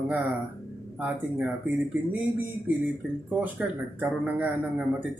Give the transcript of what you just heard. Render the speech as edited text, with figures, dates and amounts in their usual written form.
Mga ating Philippine Navy, Philippine Coast Guard, nagkaroon na nga ng.